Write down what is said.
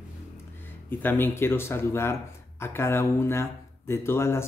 Y también quiero saludar a cada una de todas las